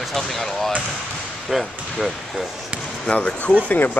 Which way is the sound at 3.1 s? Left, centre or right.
Left.